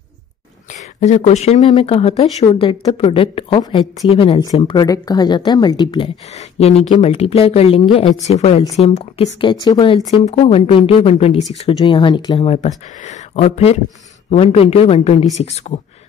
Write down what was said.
अच्छा, क्वेश्चन में हमें कहा था show that the product of HCF and LCM। Product कहा जाता है मल्टीप्लाई, यानी कि मल्टीप्लाई कर लेंगे HCF और LCM को। किसके HCF और LCM को? 120 और 126 को, जो यहाँ निकला हमारे पास, और फिर 120 और 126 को।